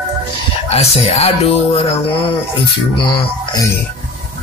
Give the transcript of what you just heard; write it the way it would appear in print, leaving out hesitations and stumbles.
I say I do what I want if you want, ayy.